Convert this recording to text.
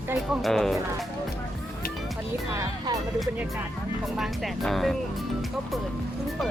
ใกล้กล้องตลอดเวลา ตอนนี้พามาดูบรรยากาศของบางแสนซึ่งก็เพิ่งเปิด